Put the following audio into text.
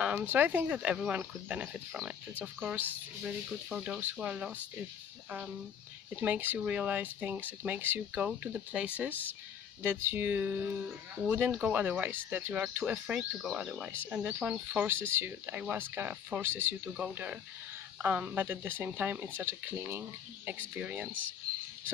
So I think that everyone could benefit from it. It's of course really good for those who are lost. It makes you realize things. It makes you go to the places that you wouldn't go otherwise, that you are too afraid to go otherwise. And that one forces you, the ayahuasca forces you to go there. But at the same time, it's such a cleaning experience.